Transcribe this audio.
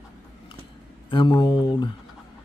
Emerald.